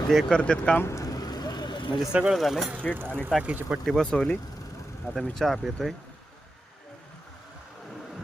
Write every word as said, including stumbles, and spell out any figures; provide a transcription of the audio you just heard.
ते करतात काम. म्हणजे सगळं झालंय, शीट आणि टाकीची पट्टी बसवली. आता मी चहा पितोय.